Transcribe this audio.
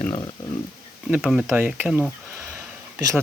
Не пам'ятаю яке, ну пішла.